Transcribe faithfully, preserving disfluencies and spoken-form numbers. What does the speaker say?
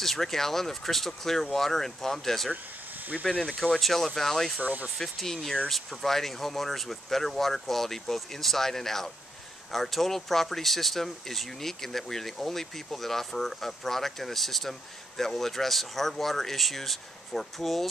This is Rick Allen of Crystal Clear Water in Palm Desert. We've been in the Coachella Valley for over fifteen years, providing homeowners with better water quality both inside and out. Our total property system is unique in that we are the only people that offer a product and a system that will address hard water issues for pools.